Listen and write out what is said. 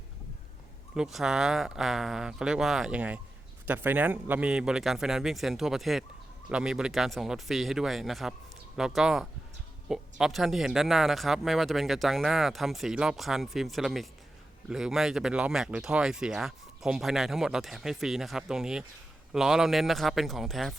ลูกค้า เขาเรียกว่ายังไง จัดไฟแนนซ์เรามีบริการไฟแนนซ์วิ่งเซ็นทั่วประเทศ เรามีบริการส่งรถฟรีให้ด้วยนะครับ แล้วก็ ออปชันที่เห็นด้านหน้านะครับ ไม่ว่าจะเป็นกระจังหน้าทำสีรอบคันฟิล์มเซรามิก หรือไม่จะเป็นล้อแม็กหรือท่อไอเสียพรมภายในทั้งหมดเราแถมให้ฟรีนะครับ ตรงนี้ ล้อเราเน้นนะครับ เป็นของแท้